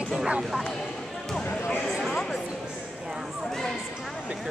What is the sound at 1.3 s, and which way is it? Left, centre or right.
Basketball bounce, centre.